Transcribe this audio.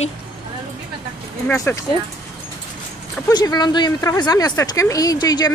W miasteczku. A później wylądujemy trochę za miasteczkiem i gdzie idziemy?